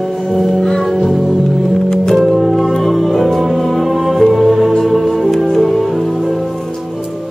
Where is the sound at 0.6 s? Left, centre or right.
Centre.